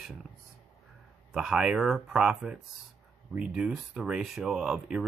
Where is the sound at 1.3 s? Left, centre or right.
Centre.